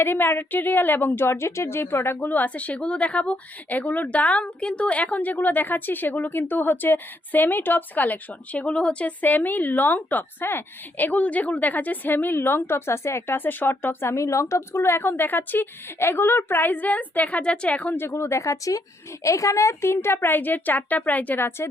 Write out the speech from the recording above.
Material এবং জর্জেটের যে প্রোডাক্টগুলো আছে সেগুলো দেখাবো। এগুলোর দাম কিন্তু এখন যেগুলো দেখাচ্ছি সেগুলো কিন্তু হচ্ছে semi tops collection, সেগুলো হচ্ছে semi long tops. হ্যাঁ, এগুলো যেগুলো দেখাচ্ছি semi long tops আছে, একটা আছে শর্ট টপস। আমি লং টপসগুলো এখন দেখাচ্ছি। এগুলোর প্রাইস রেঞ্জ দেখা যাচ্ছে এখন যেগুলো দেখাচ্ছি এখানে তিনটা প্রাইজের, চারটা প্রাইজের আছে।